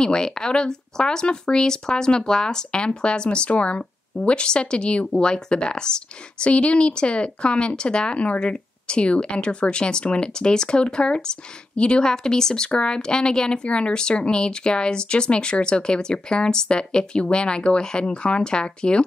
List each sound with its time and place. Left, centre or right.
0.0 s speech: centre
12.1 s speech: centre